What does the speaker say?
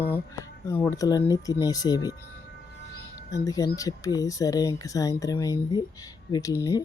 ఉడతలన్నీ తినేసేవి. అందుకని చెప్పి సరే ఇంకా సాయంత్రం అయింది, వీటిని.